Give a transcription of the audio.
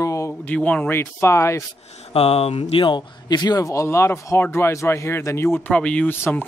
Do you want RAID 5? You know, if you have a lot of hard drives right here, then you would probably use some